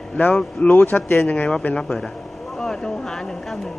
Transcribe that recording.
แล้วรู้ชัดเจนยังไงว่าเป็นระเบิดอ่ะ ก็โทรหา191